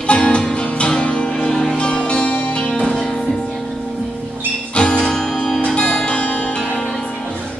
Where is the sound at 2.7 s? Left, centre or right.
Centre.